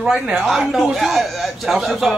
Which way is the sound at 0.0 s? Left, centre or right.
Centre.